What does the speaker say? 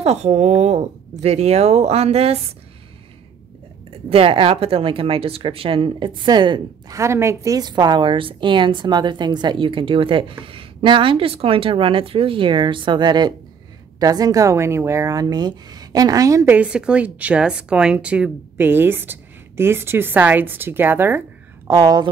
A whole video on this that I'll put the link in my description. It's how to make these flowers and some other things that you can do with it. Now I'm just going to run it through here so that it doesn't go anywhere on me. And I am basically just going to baste these two sides together all the